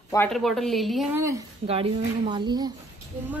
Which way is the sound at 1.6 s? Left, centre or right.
Right.